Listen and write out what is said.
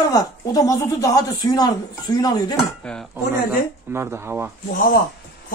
Var. O da mazotu daha da suyunu alıyor değil mi? He, O nerede? Onlar da hava. Bu hava.